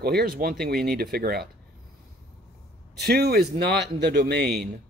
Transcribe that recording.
Well, here's one thing we need to figure out. 2 is not in the domain